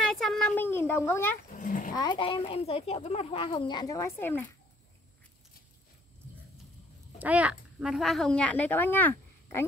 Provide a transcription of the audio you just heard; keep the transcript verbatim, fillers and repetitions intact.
Hai trăm năm mươi nghìn đồng các bác nhá. Đấy, đây em em giới thiệu cái mặt hoa hồng nhạn cho các bác xem này. Đây ạ, mặt hoa hồng nhạn đây các bác nhá. Cánh.